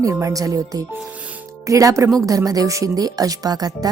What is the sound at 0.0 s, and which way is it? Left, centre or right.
Speech, right.